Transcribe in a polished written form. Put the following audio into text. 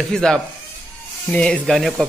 रफ़ी साहब ने इस गाने को।